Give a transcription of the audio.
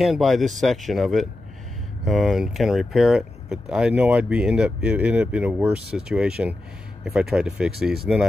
Can buy this section of it and kind of repair it, but I know I'd end up in a worse situation if I tried to fix these. And then